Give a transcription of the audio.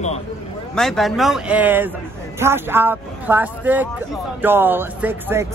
My Venmo is Cash App Plastic Doll 66.